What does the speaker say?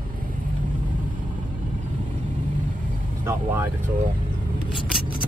It's not wide at all.